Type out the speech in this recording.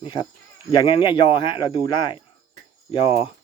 นี่ครับ อย่างนี้ยอฮะ เราดูได้ ยอ